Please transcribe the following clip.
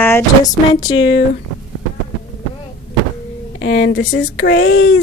I just met you. And this is crazy.